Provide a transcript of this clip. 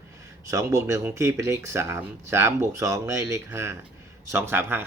2บวก1คงที่เป็นเลข3 3บวก2ได้เลข5 2 3 5